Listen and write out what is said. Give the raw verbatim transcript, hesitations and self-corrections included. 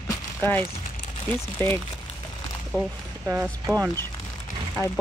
Guys, this bag of uh, sponge I.